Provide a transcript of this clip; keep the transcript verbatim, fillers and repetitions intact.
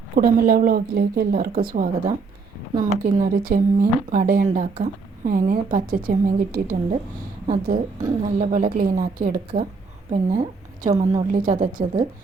കുടമുല്ല വ്ളോഗിലേക്ക് എല്ലാവർക്കും സ്വാഗതം. നമുക്കിന്നൊരു ചെമ്മീൻ വടയുണ്ടാക്കാം. അതിന് പച്ച ചെമ്മീൻ കിട്ടിയിട്ടുണ്ട്. അത് നല്ലപോലെ ക്ലീനാക്കി എടുക്കുക. പിന്നെ ചുമന്നുള്ളി ചതച്ചത്.